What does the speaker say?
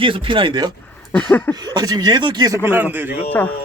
귀에서 피나인데요? 아, 지금 얘도 귀에서 피나는데요, 지금? 자.